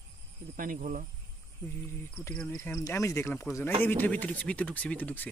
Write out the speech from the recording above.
এই পানি ঘোলা। কুটি কেন এখানে আমি দেখলাম কোথাও এই ভিতরে ভিতরে ঢুকছে, ভিতরে ঢুকছে, ভিতরে ঢুকছে।